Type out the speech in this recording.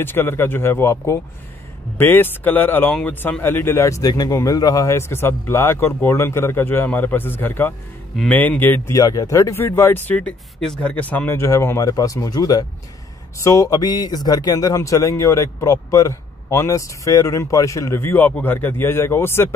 Colour का जो है वो आपको base colour along with some LED lights देखने को मिल रहा है। इसके साथ ब्लैक और गोल्डन कलर का जो है हमारे पास इस घर का मेन गेट दिया गया। 30 feet wide street इस घर के सामने जो है वो हमारे पास मौजूद है। सो अभी इस घर के अंदर हम चलेंगे और एक proper honest, fair और इम्पार्शियल रिव्यू आपको घर का दिया जाएगा। उससे।